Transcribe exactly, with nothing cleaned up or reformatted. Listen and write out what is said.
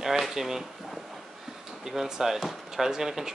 All right, Jimmy. You go inside. Charlie's gonna control.